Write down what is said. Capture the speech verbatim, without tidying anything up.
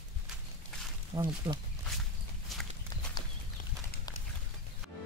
வாங்க போகலாம்.